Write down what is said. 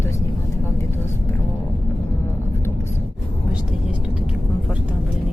Знімати вам відос про автобус. Бачите, є тут такі комфортабельні.